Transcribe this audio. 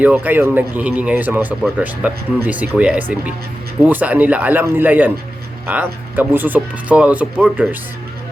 Kayo ang naghihingi ngayon sa mga supporters, but hindi si Kuya SMB. Kusa nila, alam nila yan. Ha? Kabuso supporters.